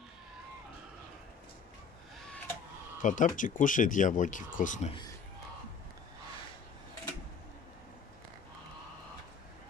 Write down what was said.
Потапчик кушает яблоки вкусные.